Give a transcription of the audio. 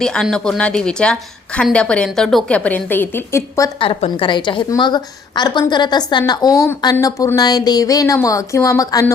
अन्नपूर्णा देवीच्या खांद्यापर्यंत, डोक्यापर्यंत येतील इतपत अर्पण करायचे आहेत. मग अर्पण करत असताना ओम अन्नपूर्णाय देवे नम किंवा मग.